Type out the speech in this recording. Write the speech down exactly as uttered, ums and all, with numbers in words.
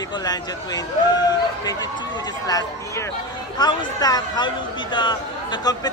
Bicolandia twenty twenty-two just last year. How was that? How will be the the competition?